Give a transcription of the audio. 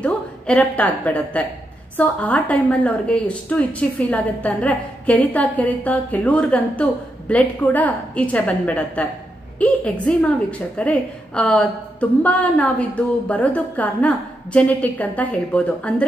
ಇದು ಎರಪ್ಟ್ ಆಗ್ಬಿಡತ್ತೆ. ಸೊ ಆ ಟೈಮಲ್ಲಿ ಅವ್ರಿಗೆ ಎಷ್ಟು ಇಚ್ಚಿ ಫೀಲ್ ಆಗುತ್ತೆ ಅಂದ್ರೆ ಕೆರಿತಾ ಕೆರಿತಾ ಕೆಲವ್ರಿಗಂತೂ ಬ್ಲಡ್ ಕೂಡ ಈಚೆ ಬಂದ್ಬಿಡತ್ತೆ. ಈ ಎಕ್ಸಿಮಾ ವೀಕ್ಷಕರೇ ತುಂಬಾ ನಾವಿದು ಬರೋದಕ್ಕೆ ಕಾರಣ ಜೆನೆಟಿಕ್ ಅಂತ ಹೇಳ್ಬೋದು. ಅಂದ್ರೆ